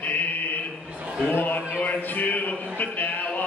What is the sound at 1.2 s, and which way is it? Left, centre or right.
Speech, left.